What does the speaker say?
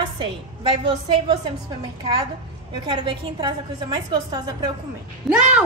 Sei. Vai você e você no supermercado. Eu quero ver quem traz a coisa mais gostosa pra eu comer. Não!